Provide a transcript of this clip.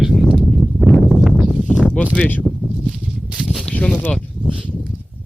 Бос вийшов. Так, що назад?